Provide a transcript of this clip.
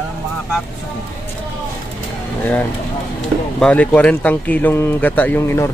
Mga katsu. Ayan. Bali 40 kilong gata yung in-order.